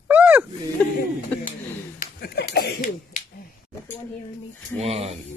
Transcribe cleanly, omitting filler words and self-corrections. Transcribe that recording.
One.